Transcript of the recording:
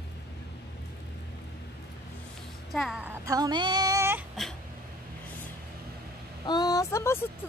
자, 다음에 선버스트.